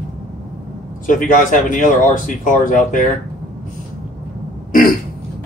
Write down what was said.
So if you guys have any other RC cars out there,